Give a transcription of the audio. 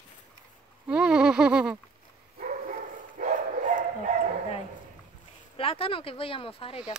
Ok, dai. Platano, che vogliamo fare?